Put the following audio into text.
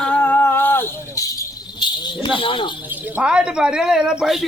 என்ன பாட்டு பாடுறீங்களா? எல்லாம் பயிற்சி.